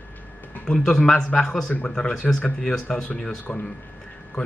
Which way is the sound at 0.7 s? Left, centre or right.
Centre.